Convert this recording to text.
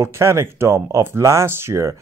Volcanic dome of last year.